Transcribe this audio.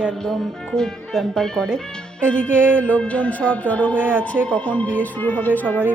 একদম খুব প্যাম্পার করে। এদিকে লোকজন সব জড়ো হয়ে আছে, কখন বিয়ে শুরু হবে সবারই।